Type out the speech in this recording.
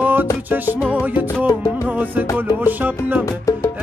تو چشمای تو ناز گل و شبنمه.